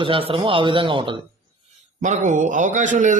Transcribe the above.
శాస్త్రము ఆ విధంగా ఉంటుంది. మనకు అవకాశం లేదు.